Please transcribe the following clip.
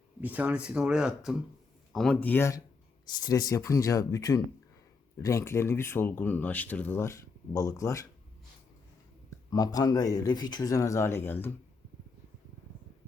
Bir tanesini oraya attım. Ama diğer stres yapınca bütün renklerini bir solgunlaştırdılar balıklar. Mapanga'yı refi çözemez hale geldim.